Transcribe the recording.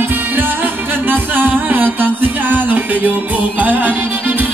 รักกันนักหนาต่างสัญญาเราจะอยู่คู่กัน